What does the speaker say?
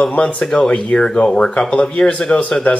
Of months ago, a year ago, or a couple of years ago, so it doesn't